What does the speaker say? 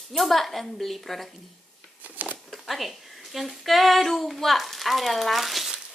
Nyoba dan beli produk ini. Oke, yang kedua adalah